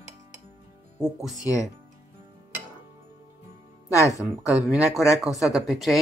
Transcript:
Ukus je, ne znam, kada bi mi neko rekao sada pečenje,